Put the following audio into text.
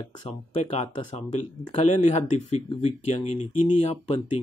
Sampai ke atas, sambil kalian lihat di wick yang ini. Ini ya penting.